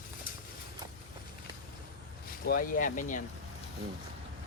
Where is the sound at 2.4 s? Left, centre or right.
Left.